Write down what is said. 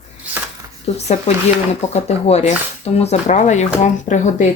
Тут все поділено по категоріях, тому забрала його, пригодиться.